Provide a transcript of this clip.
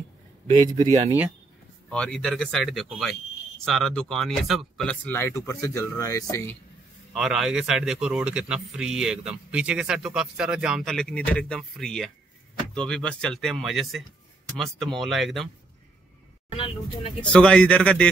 Veg biryani है। और इधर के साइड देखो भाई सारा दुकान ये सब, प्लस लाइट ऊपर से जल रहा है ऐसे ही। और आगे के साइड देखो रोड कितना फ्री है एकदम। पीछे के साइड तो काफी सारा जाम था लेकिन इधर एकदम फ्री है। तो अभी बस चलते हैं मजे से, मस्त मौला एकदम। सो गाइस इधर का देख।